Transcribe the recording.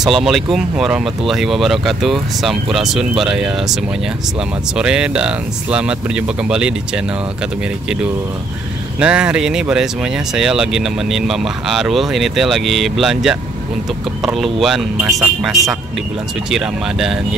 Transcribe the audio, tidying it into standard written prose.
Assalamualaikum warahmatullahi wabarakatuh. Sampurasun baraya semuanya. Selamat sore dan selamat berjumpa kembali di channel Katumiri Kidul. Nah, hari ini baraya semuanya, saya lagi nemenin Mamah Arul. Ini teh lagi belanja untuk keperluan masak-masak di bulan suci Ramadan.